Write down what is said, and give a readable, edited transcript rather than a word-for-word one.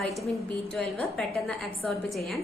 Vitamin B12 പെട്ടെന്ന് absorb ചെയ്യാൻ.